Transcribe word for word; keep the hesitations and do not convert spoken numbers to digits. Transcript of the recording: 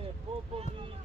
פופוביץ'.